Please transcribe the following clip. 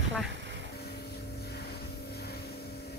ខ្លះ។